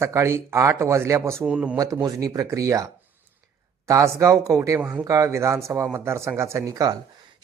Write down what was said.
सकाळी 8 वाजल्यापासून मतमोजणी प्रक्रिया. तासगाव कवठे महांकाळ विधानसभा मतदारसंघाचा निकाल.